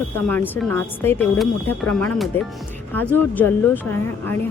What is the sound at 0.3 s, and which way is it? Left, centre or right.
Speech, centre.